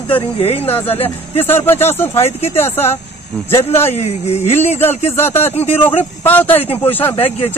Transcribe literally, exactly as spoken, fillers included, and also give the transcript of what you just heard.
जर येयना जाल्यार ती सरपंच आसून फायदो कितें आसा? जेन्ना इलिगल कितें जाता ती रोखडी पावताय ती पयशां बॅग.